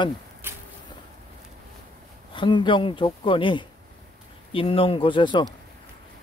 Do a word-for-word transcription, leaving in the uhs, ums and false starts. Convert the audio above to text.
환경 조건이 있는 곳에서.